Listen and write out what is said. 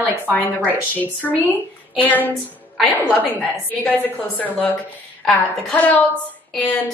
Like find the right shapes for me, and I am loving this. Give you guys a closer look at the cutouts and